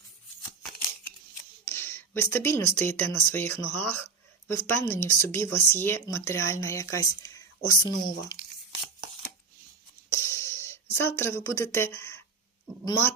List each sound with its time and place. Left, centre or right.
1.6 s a sound: centre
3.1 s speech: centre
10.1 s music: centre
10.9 s speech: centre